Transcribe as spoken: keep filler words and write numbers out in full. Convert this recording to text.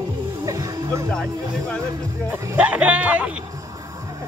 Hey!